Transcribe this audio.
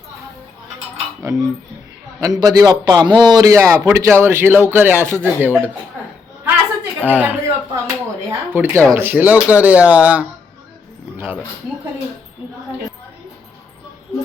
गणपती बाप्पा मोरया, पुढच्या वर्षी लवकर या, असंच आहे तेवढं. हा, असंच आहे का ते? हा. गणपती बाप्पा मोरया. पुढच्या वर्षी लवकर या, झालं. मुखाने.